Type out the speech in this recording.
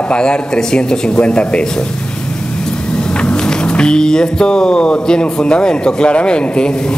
Pagar 350 pesos. Y esto tiene un fundamento, claramente.